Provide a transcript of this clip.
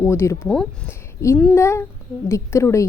ஓதிருப்போம். இந்த திக்கருடைய.